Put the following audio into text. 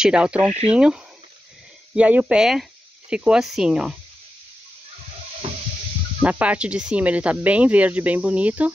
Tirar o tronquinho. E aí o pé ficou assim, ó. Na parte de cima ele tá bem verde, bem bonito.